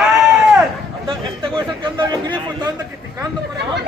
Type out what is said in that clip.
Este güey es el que anda bien grifo y anda criticando, pareja.